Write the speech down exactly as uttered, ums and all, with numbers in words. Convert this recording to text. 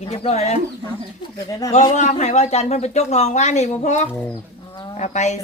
กินเรียบร้อยแล้ว บ่ว่าให้ว่าจันทร์เพิ่นไปจกนองว่านี่บ่พอ เอาไป.